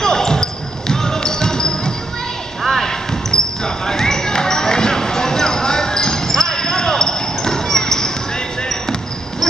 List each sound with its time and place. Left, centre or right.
0.0 s basketball bounce: left